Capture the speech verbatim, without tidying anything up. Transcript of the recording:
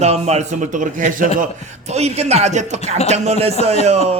말씀을 또 그렇게 해주셔서 또 이렇게 낮에 또 깜짝 놀랐어요.